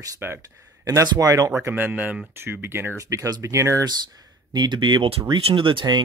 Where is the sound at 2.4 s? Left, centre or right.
Right.